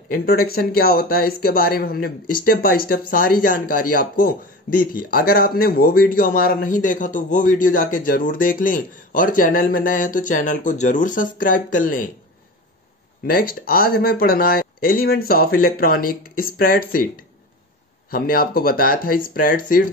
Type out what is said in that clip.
Introduction क्या होता है, इसके बारे में हमने step by step सारी जानकारी आपको दी थी। अगर आपने वो वीडियो हमारा नहीं देखा तो वो वीडियो जाके जरूर देख लें, और चैनल में नए हैं तो चैनल को जरूर सब्सक्राइब कर लें। नेक्स्ट आज हमें पढ़ना है elements of electronic spreadsheet. हमने आपको बताया था स्प्रेडशीट।